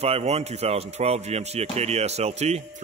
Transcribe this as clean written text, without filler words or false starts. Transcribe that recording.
51 2012 GMC Acadia SLT.